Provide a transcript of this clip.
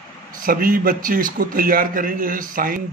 सभी बच्चे इसको तैयार करें। जैसे साइन।